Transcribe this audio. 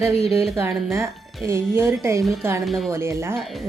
വീഡിയോയിൽ കാണുന്ന ഈ ഒരു ടൈമിൽ കാണുന്ന പോലെയല്ല.